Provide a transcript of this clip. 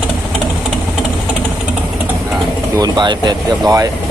จูนไปเสร็จเรียบร้อย